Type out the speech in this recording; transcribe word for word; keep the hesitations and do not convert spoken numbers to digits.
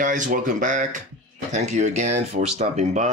Guys, welcome back. Thank you again for stopping by.